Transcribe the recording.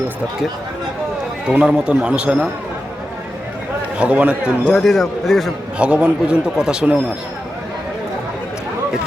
ওস্তাদকে। তো ওনার মতন মানুষ হয় না, ভগবানের তুল্য। ভগবান পর্যন্ত কথা শুনে ওনার।